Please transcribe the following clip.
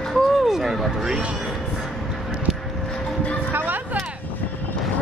Sorry about the reach. How was it?